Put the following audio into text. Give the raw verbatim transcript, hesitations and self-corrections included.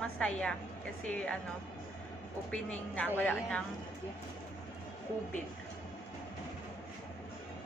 Masaya kasi ano, opening na, wala nang COVID.